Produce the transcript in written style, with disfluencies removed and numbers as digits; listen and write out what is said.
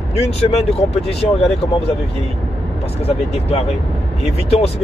Une semaine de compétition, regardez comment vous avez vieilli. Parce que vous avez déclaré. Et évitons aussi.